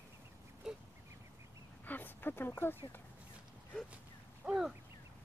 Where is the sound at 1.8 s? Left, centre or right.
Left.